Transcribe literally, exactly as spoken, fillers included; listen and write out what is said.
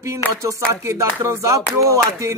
Pinote, eu saquei da Transac, eu A T.